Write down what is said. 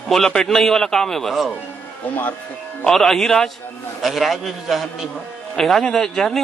वो लपेटना ही वाला काम है बस। वो मारथे। और अहिराज? अहिराज में भी जहर नहीं हो। अहिराज में जहर नहीं।